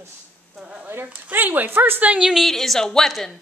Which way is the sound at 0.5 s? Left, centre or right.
Right.